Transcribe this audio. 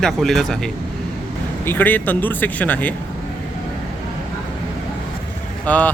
दाखवलेलंच आहे. इकडे तंदूर सेक्शन आहे.